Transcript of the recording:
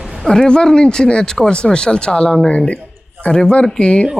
River నుంచి నేర్చుకోవాల్సిన విషయాలు చాలా ఉన్నాయండి. రివర్కి.